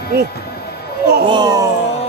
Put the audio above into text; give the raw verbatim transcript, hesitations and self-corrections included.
오! 와.